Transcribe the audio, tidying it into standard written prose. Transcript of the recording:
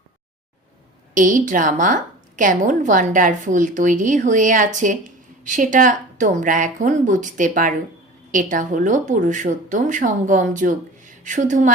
এই ড্রামা কেমন ওয়ান্ডারফুল তৈরি হয়ে আছে সেটা তোমরা এখন বুঝতে পারো। এটা হলো পুরুষোত্তম সঙ্গম যুগ। শুধুমাত্র।